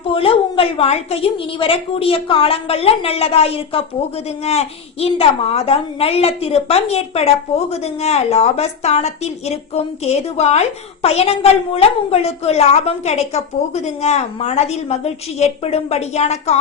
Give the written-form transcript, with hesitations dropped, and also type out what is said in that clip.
போல உங்கள் வாழ்க்கையும் இனி வரக்கூடிய காலங்கள்ல நல்லதா இருக்க போகுதுங்க. இந்த மாதம் நல்ல திருப்பம் ஏற்பட போகுதுங்க. லாபஸ்தானத்தில் இருக்கும் கேதுவால் பயணங்கள் மூலம் உங்களுக்கு லாபம் கிடைக்க போகுதுங்க. மனதில் மகிழ்ச்சி ஏற்படும்படியான